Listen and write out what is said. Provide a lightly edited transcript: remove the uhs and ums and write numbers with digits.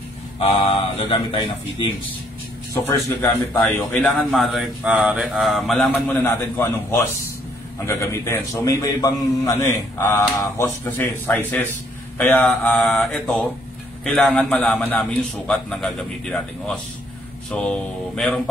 Gagamit tayo ng fittings. So first gagamit tayo, kailangan malaman muna natin kung anong hose ang gagamitin. So may iba-ibang hose kasi, sizes. Kaya ito, kailangan malaman namin yung sukat ng gagamitin nating hose. So meron